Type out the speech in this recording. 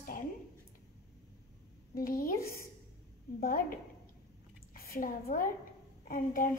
Stem, leaves, bud, flower, and then.